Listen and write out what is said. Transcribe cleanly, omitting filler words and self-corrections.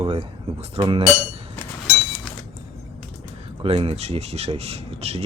Dwustronny. Kolejny 36 30.